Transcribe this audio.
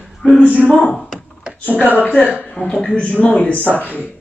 Le musulman, son caractère en tant que musulman, il est sacré.